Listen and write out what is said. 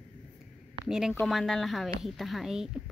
Miren cómo andan las abejitas ahí.